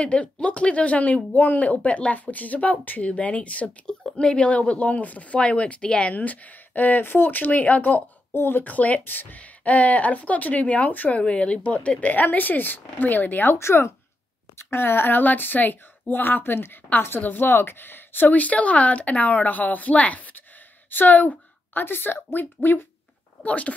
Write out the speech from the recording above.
Luckily there was only one little bit left, which is about 2 minutes, so maybe a little bit longer for the fireworks at the end. Fortunately, I got all the clips, and I forgot to do my outro really, but and this is really the outro. And I'd like to say what happened after the vlog. So we still had an hour and a half left. So I just we watched the